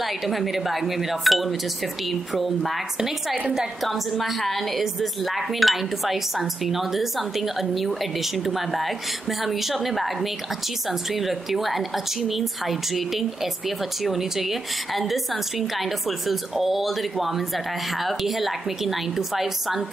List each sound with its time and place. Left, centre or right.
0.0 s a woman's voice: centre
3.8 s a woman's voice: centre